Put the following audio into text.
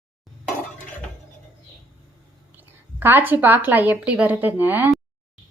காய்ச்சி பார்க்கலாம் எப்படி வருதுன்னு.